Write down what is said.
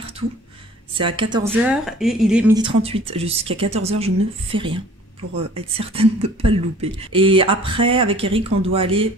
Partout. C'est à 14h et il est midi 38. Jusqu'à 14h, je ne fais rien pour être certaine de ne pas le louper. Et après, avec Eric, on doit aller.